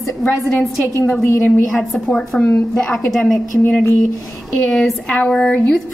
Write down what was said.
Residents taking the lead, and we had support from the academic community, is our youth.